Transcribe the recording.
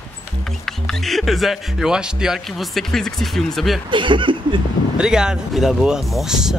Zé, eu acho que tem hora que você que fez esse filme, sabia? Obrigado. Vida boa. Nossa.